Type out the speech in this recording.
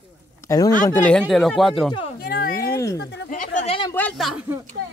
El único inteligente de los cuatro. Quiero ver, Kiko, te lo puedo probar. Esto tiene envuelta.